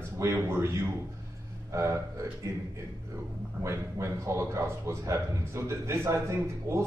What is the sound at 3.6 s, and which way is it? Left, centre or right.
A man's voice, right.